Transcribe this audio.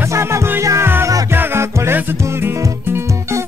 Asama buya gakiaga kore sukuru.